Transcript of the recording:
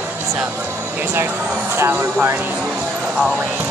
So here's our shower party, all waiting.